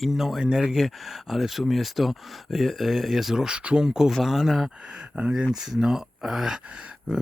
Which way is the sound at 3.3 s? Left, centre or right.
Centre.